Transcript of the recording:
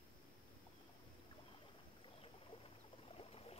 (no speech)